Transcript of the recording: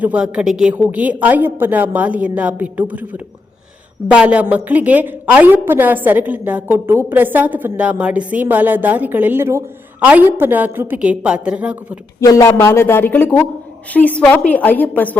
ಇರುವ ಕಡೆಗೆ ಹೋಗಿ ಅಯ್ಯಪ್ಪನ ಮಾಲೆಯನ್ನ ಬಿಟ್ಟು ಬರುವರು. ಬಾಲ ಮಕ್ಕಳಿಗೆ ಅಯ್ಯಪ್ಪನ ಸರಗಳನ್ನ ಕೊಟ್ಟು ಪ್ರಸಾದವನ್ನ ಮಾಡಿಸಿ ಮಾಲಾಧಾರಿಗಳೆಲ್ಲರೂ ಅಯ್ಯಪ್ಪನ ಕೃಪೆಗೆ ಪಾತ್ರರಾಗುವರು. ಎಲ್ಲ ಮಾಲಾಧಾರಿಗಳಿಗೂ ಶ್ರೀ ಸ್ವಾಮಿ ಅಯ್ಯಪ್ಪ.